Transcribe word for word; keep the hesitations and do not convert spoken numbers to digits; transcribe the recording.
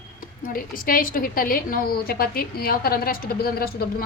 ನೋಡಿ, ಇಷ್ಟೇ ಇಷ್ಟು ಹಿಟ್ಟಲ್ಲಿ ನಾವು ಚಪಾತಿ ಯಾವ ಥರ ಅಂದರೆ ಅಷ್ಟು ದೊಡ್ಡದಂದ್ರೆ ಅಷ್ಟು ದೊಡ್ಡದು.